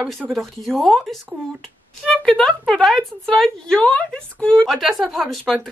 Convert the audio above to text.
Habe ich so gedacht, ja, ist gut. Ich habe gedacht, von 1 und 2, ja, ist gut. Und deshalb habe ich mein